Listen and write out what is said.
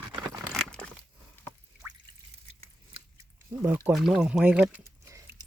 บ่าวก่อนมาเอาหอยครับ